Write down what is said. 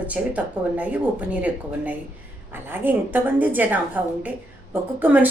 వచ్చేవి తక్కువ ఉన్నాయి, ఉప్పు నీరు ఎక్కువ ఉన్నాయి. అలాగే ఇంతమంది జనాభా ఉంటే ఒక్కొక్క మనిషి.